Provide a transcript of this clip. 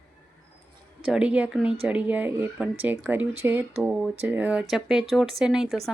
ચડી ગયા કે નહીં ચડી ગયા એ પણ ચેક કર્યું છે. તો ચપ્પે ચોટશે નહીં તો.